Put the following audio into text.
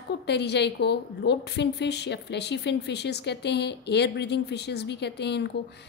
सार्कोप्टेरिजाई को lobed fin fish या flashy fin fishes कहते हैं, air breathing fishes भी कहते हैं इनको।